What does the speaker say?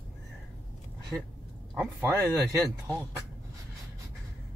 I'm fine. I can't talk.